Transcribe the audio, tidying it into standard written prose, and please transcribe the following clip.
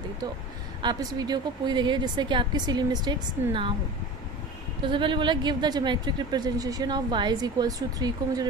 तो आप इस वीडियो को पूरी देखिएगा जिससे कि आपकी सिली मिस्टेक्स ना हो। तो सबसे पहले बोला give the geometric representation of y is equals to 3 को मुझे।